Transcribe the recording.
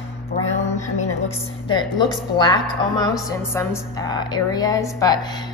Brown, I mean, it looks black almost in some areas, but